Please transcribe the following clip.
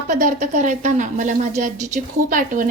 हा पदार्थ करताना मला माझ्या आजीची खूप आठवण.